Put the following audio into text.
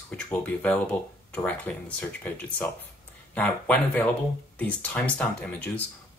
which will be available directly in the search page itself. Now, when available, these timestamped images